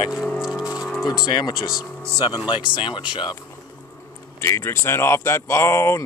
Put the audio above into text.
Good sandwiches. Seven Lakes Sandwich Shop. Diedrichsen off that phone.